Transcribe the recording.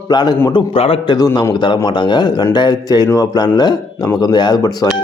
பிளானுக்கு மட்டும் ப்ராடக்ட் எதுவும் நமக்கு தர மாட்டாங்க. 2500 பிளானில் நமக்கு வந்து ஏர்பட்ஸ் வாங்கி.